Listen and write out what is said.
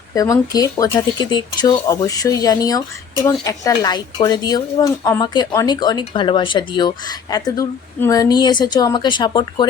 এবং কে কোথা থেকে দেখছো অবশ্যই জানিও এবং একটা লাইক করে দিও এবং আমাকে অনেক অনেক ভালোবাসা দিও। এত দূর নিয়ে এসেছো আমাকে সাপোর্ট করে।